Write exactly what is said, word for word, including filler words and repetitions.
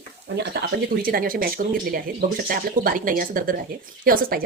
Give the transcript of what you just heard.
आणि आता आपण जे तुरीचे दाणे असे मॅश करून घेतलेले आहेत, बघू शकता, आपल्या खूप बारीक नाही, असं दरदर आहे. हे असंच पाहिजे.